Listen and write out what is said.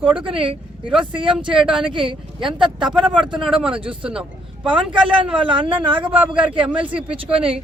కొడుకుని ఈరోజు సీఎం చేయడానికి ఎంత తపన పడుతున్నాడో మనం చూస్తున్నాం. పవన్ కళ్యాణ్ వాళ్ళ అన్న నాగబాబు గారికి ఎమ్మెల్సీ ఇప్పించుకొని.